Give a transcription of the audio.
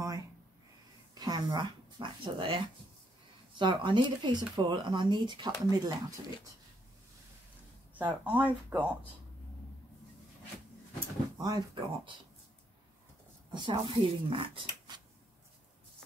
My camera back to there. So I need a piece of foil and I need to cut the middle out of it. So I've got a self-healing mat.